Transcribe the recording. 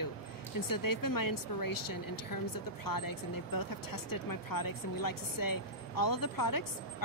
And so they've been my inspiration in terms of the products, and they both have tested my products, and we like to say all of the products are